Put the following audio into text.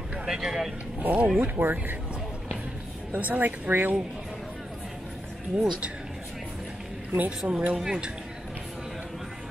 Thank you, guys. Oh, woodwork. Those are like real wood. Made from real wood.